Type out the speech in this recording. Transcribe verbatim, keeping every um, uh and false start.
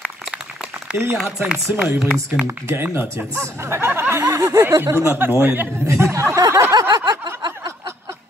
Ilja hat sein Zimmer übrigens ge geändert jetzt. hundertneun.